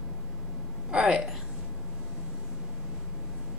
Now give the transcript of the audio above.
Alright.